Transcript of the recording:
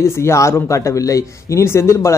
செய்ய ஆர்வம் காட்டவில்லை. இனி செந்தில்.